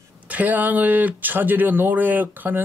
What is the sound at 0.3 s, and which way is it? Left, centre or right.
Speech, right.